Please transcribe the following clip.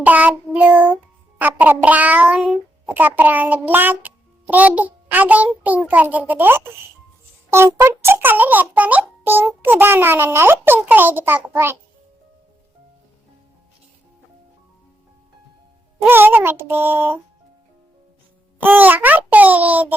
Dark blue, அப்புறம் brown, அதுக்கப்புறம் வந்து black, red, again pink வந்துருக்குது. எனக்கு பிடிச்ச கலர் எப்பவுமே பிங்க் தான். நான் அதனால பிங்க்ல எழுதி பார்க்க போறேன். எழுத மாட்டுது. யார் பேர்?